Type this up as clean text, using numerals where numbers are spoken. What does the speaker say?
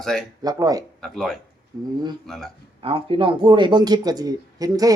ใส่ หลักร้อย หลักร้อย นั่นล่ะ เอาพี่น้องผู้ใดเบิ่งคลิปก็สิเห็นเคย